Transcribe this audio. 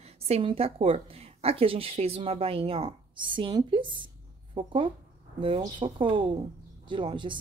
Sem muita cor. Aqui a gente fez uma bainha, ó, simples. Focou? Não focou. De longe assim.